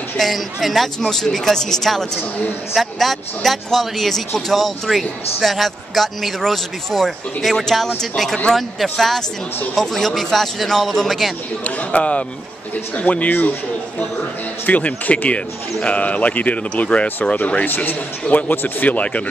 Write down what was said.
And that's mostly because he's talented. That quality is equal to all three that have gotten me the roses before. They were talented, they could run, they're fast, and hopefully he'll be faster than all of them again. When you feel him kick in, like he did in the Bluegrass or other races, what's it feel like under